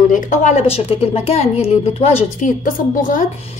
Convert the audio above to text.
أو على بشرتك، المكان يلي بتواجد فيه التصبغات.